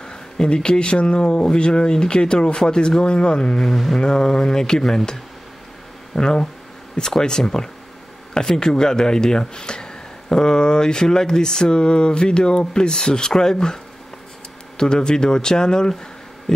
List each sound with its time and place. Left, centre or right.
0.0 s speech: centre
3.5 s speech: centre
14.8 s speech: centre
16.5 s a sound: centre